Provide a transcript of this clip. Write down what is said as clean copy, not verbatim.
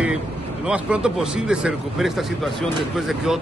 Lo más pronto posible se recupere esta situación después de que